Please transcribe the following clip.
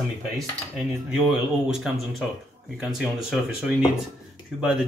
Paste, and the oil always comes on top. You can see on the surface. So you need, if you buy the